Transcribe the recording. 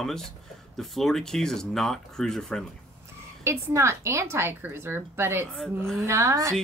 The Florida Keys is not cruiser friendly. It's not anti-cruiser, but it's not.